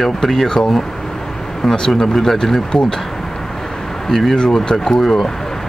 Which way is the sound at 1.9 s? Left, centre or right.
Centre.